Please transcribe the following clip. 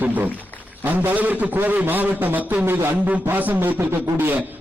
அந்த அளவிற்கு கோவை மாவட்ட மக்கள் மீது அன்பும் பாசம் வைத்திருக்கக்கூடிய.